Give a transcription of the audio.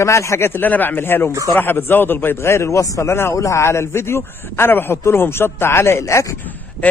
جماعة الحاجات اللي أنا بعملها لهم بصراحة بتزود البيض غير الوصفة اللي أنا هقولها على الفيديو. أنا بحط لهم شطه على الأكل.